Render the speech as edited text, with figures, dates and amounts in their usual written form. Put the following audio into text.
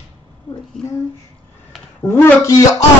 Ricky Nash. Rookie